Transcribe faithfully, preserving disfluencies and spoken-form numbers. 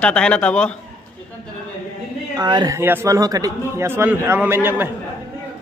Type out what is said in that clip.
तहना तबो। और यासमान हो कटिक यासमान आम मेन में।